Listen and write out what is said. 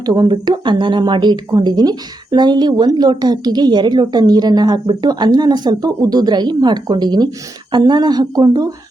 ತೊಗೊಂಡ್ಬಿಟ್ಟು ಅನ್ನನ ಮಾಡಿ ಇಟ್ಕೊಂಡಿದ್ದೀನಿ. ನಾನಿಲ್ಲಿ ಒಂದು ಲೋಟ ಅಕ್ಕಿಗೆ 2 ಲೋಟ ನೀರನ್ನು ಹಾಕಿಬಿಟ್ಟು ಅನ್ನನ ಸ್ವಲ್ಪ ಉದ್ದುದ್ರಾಗಿ ಮಾಡ್ಕೊಂಡಿದ್ದೀನಿ. ಅನ್ನನ ಹಾಕ್ಕೊಂಡು.